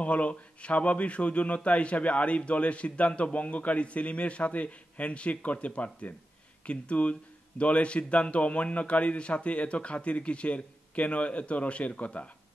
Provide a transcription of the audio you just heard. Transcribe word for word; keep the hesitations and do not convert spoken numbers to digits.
হলো, স্বাভাবিক সৌজন্যতা হিসাবে আরিফ দলের সিদ্ধান্ত ভঙ্গকারী সেলিমের সাথে হ্যান্ডশেক করতে পারতেন, কিন্তু দলের সিদ্ধান্ত অমান্যকারীর সাথে এত খাতির কিসের, কেন এত রসের কথা?